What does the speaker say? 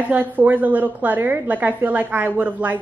I feel like 4 is a little cluttered. Like I feel like I would have liked